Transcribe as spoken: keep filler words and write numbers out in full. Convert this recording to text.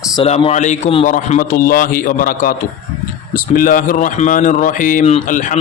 അസ്സലാമു അലൈക്കും വറഹ്മത്തുള്ളാഹി വബറകാതുഹു. ബിസ്മില്ലാഹിർ റഹ്മാനിർ റഹീം. അൽഹംദു.